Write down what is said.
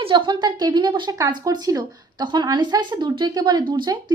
যখন তার কেবিনে বসে কাজ করছিল তখন আনিসা এসে দুর্জয়কে বলে, দুর্জয় তুই